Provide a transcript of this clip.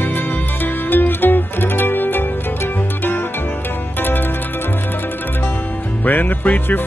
When the preacher